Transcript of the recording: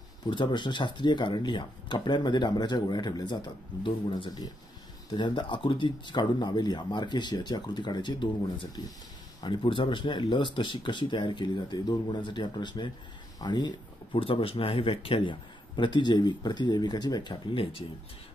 पुढचा प्रश्न, शास्त्रीय कारण लिहा. कपड्यांमध्ये डांबराच्या गोळ्या ठेवल्या जातात, 2 गुणांसाठी आहे. त्याच्यानंतर आकृती काढून नावे लिहा. मार्केशियाची आकृती काढायची, 2 गुणांसाठी आहे. आणि पुढचा प्रश्न आहे, लस तशी कशी तयार केली जाते, 2 गुणांसाठी हा प्रश्न आहे. आणि पुढचा प्रश्न आहे, व्याख्या लिहा. प्रतिजैविकाची व्याख्या आपल्याला लिहायची आहे.